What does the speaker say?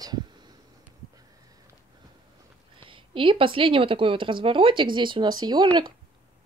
И последний вот такой вот разворотик. Здесь у нас ежик.